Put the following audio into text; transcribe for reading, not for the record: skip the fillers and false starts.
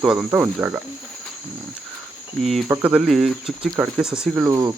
ಅದ್ಭುತವಾದಂಥ ಒಂದು ಜಾಗ. ಈ ಪಕ್ಕದಲ್ಲಿ ಚಿಕ್ಕ ಚಿಕ್ಕ ಅಡಿಕೆ ಸಸಿಗಳು.